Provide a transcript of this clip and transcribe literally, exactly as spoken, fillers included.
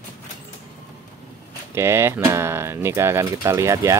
Oke, nah ini akan kita lihat ya.